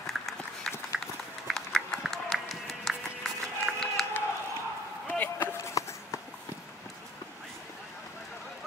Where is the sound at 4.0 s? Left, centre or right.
Centre.